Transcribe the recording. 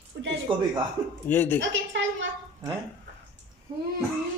इसको भी खा। ये देख। ओके, खा लूंगा। हैं?